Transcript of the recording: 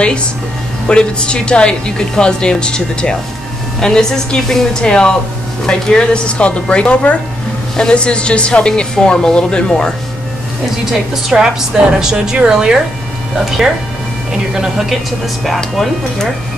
Place, but if it's too tight, you could cause damage to the tail. And this is keeping the tail right here. This is called the breakover, and this is just helping it form a little bit more. As you take the straps that I showed you earlier up here, and you're going to hook it to this back one right here.